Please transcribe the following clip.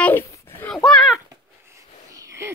Wah!